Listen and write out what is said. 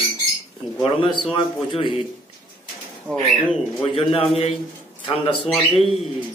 গরমের সময় প্রচুর হিট, ওই জন্য আমি এই ঠান্ডার সময়তেই।